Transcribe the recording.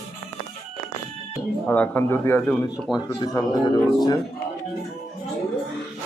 আর আখান জ্যোতি আছে 1965 সাল থেকে জ্বলছে।